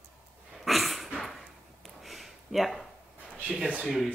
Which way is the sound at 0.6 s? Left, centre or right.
Centre.